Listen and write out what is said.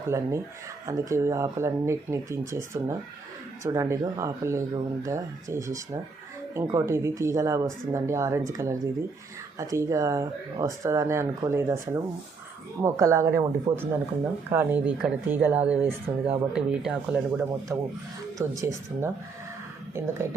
ఆకులన్నీ. అందుకే ఆకులన్నిటిని తీంచేస్తున్నా. చూడండి, ఇగో ఆకులు లేకుండా చేసేసిన. ఇంకోటి ఇది తీగలాగా వస్తుందండి, ఆరెంజ్ కలర్ది ఇది. ఆ తీగ వస్తుందని అనుకోలేదు అసలు, మొక్కలాగానే ఉండిపోతుంది అనుకున్నాం. కానీ ఇది ఇక్కడ తీగలాగా వేస్తుంది కాబట్టి వీటి ఆకులను కూడా మొత్తము తుంచేస్తున్నా. ఎందుకంటే.